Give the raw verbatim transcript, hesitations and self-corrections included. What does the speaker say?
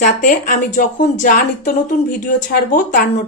যাতে আমি যখন যা নিত্য নতুন ভিডিও ছাড়বো তার।